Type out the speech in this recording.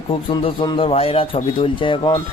খুব সুন্দর সুন্দর ভাইরা ছবি তুলছে এখন।